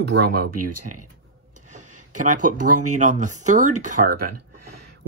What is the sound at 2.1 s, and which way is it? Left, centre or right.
Speech, right.